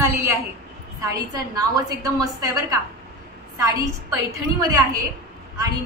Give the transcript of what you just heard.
आलेली आहे. साडीचं नावच एकदम मस्त आहे बरं का. साडी पैठणीमध्ये आहे आणि.